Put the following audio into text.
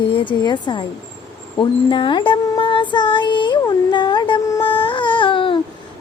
జయ జయ సాయి. ఉన్నాడమ్మా సాయి ఉన్నాడమ్మా.